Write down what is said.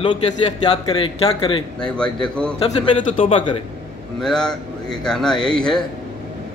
लोग कैसे एहतियात करें, क्या करें? नहीं भाई देखो, सबसे पहले तो तौबा करें। मेरा ये कहना यही है।